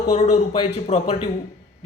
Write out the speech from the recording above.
करोडो रुपयाची प्रॉपर्टी.